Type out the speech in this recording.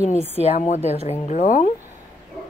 Iniciamos del renglón.